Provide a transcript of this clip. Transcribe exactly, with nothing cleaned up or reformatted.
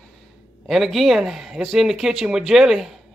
And again, it's In the Kitchen with Jelly.